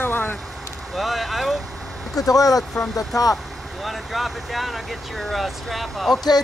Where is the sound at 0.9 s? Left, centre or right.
Centre.